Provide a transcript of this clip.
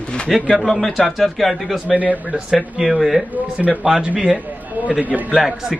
एक कैटलॉग में चार चार के आर्टिकल्स मैंने सेट किए हुए हैं, किसी में 5 भी है। ये देखिए ब्लैक।